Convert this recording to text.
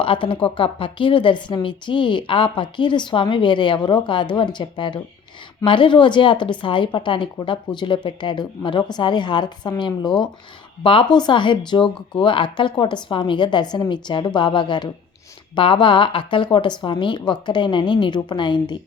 అతనికి ఒక పకీరు దర్శనమిచ్చి ఆ పకీరు స్వామి వేరే ఎవరో కాదు అని చెప్పారు. మర్రి రోజే అతడు సాయి పటాన్ని కూడా పూజలో పెట్టాడు. మరొకసారి హారతి సమయంలో బాపు సాహెబ్ జోగుకు అక్కల్కోట స్వామిగా దర్శనమిచ్చాడు బాబాగారు. బాబా అక్కలకోట స్వామి ఒక్కరేనని నిరూపణ అయింది.